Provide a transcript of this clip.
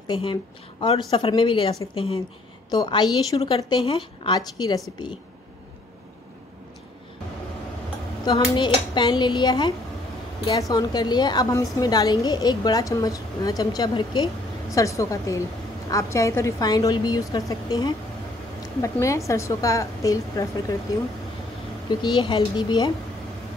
हैं और सफ़र में भी ले जा सकते हैं। तो आइए शुरू करते हैं आज की रेसिपी। तो हमने एक पैन ले लिया है, गैस ऑन कर लिया है। अब हम इसमें डालेंगे एक बड़ा चमचा भर के सरसों का तेल। आप चाहे तो रिफाइंड ऑयल भी यूज़ कर सकते हैं, बट मैं सरसों का तेल प्रेफर करती हूँ क्योंकि ये हेल्दी भी है।